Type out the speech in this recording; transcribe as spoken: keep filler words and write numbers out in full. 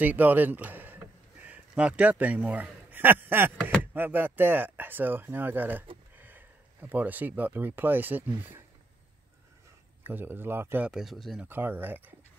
Seatbelt isn't locked up anymore. What about that? So now I gotta, I bought a seatbelt to replace it, and because it was locked up, it was in a car wreck.